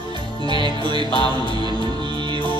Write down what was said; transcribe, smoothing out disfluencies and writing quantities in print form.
Nghe khơi bao niềm yêu.